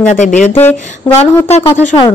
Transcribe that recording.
রোহিঙ্গাদের বিরুদ্ধে গণহত্যার কথা স্মরণ।